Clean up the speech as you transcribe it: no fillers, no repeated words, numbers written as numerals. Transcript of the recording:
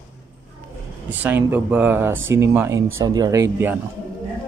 Design of cinema in Saudi Arabia, no?